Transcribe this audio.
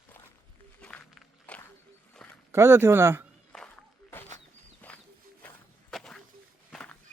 가자, 태훈아.